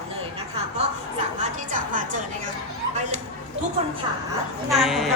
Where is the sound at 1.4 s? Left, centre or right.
Right.